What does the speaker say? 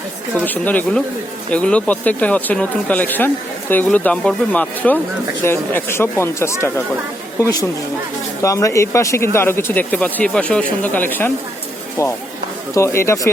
খুবই সুন্দর এগুলো। এগুলো প্রত্যেকটা হচ্ছে নতুন কালেকশন। তো এগুলোর দাম পড়বে মাত্র 150 টাকা করে। খুবই সুন্দর। তো আমরা এই পাশে কিন্তু আরো কিছু দেখতে পাচ্ছি, এই পাশেও সুন্দর কালেকশন। ওয়াও, তো এটা।